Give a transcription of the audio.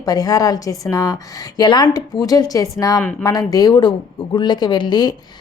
పరిహారాలు చేసినా, ఎలాంటి పూజలు చేసినా, మనం దేవుడు గుళ్ళకి వెళ్ళి.